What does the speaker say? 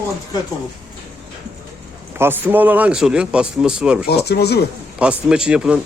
Antikat olur. Pastırma olan hangisi oluyor? Pastırması varmış. Pastırması mı? Pastırma için yapılan.